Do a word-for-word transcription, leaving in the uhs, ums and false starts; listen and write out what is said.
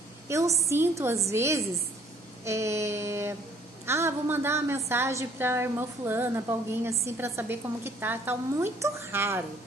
Eu sinto, às vezes, é, ah, vou mandar uma mensagem pra irmã fulana, pra alguém assim, pra saber como que tá, tal. Muito raro.